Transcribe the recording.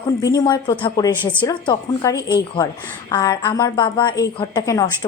বিনিময় প্রথা করে এসেছিল তখনকারই এই ঘর। আর আমার বাবা এই ঘরটাকে নষ্ট।